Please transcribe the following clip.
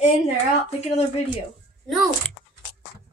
In, they're out. Pick another video. No.